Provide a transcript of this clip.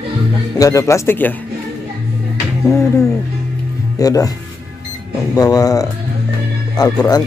Nggak ada plastik ya? Aduh. Ya udah, bawa Al-Quran.